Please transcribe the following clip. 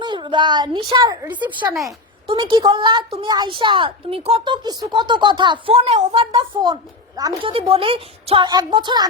তুমি নিশার রিসিপশনে তুমি কি করলা? তুমি আইসা তুমি কত কিছু কত কথা ফোনে, over the phone. আমি যদি বলি 1 বছর।